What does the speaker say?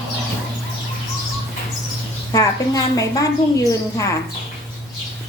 ค่ะ เป็นงานไหมบ้านทุ่งยืนค่ะ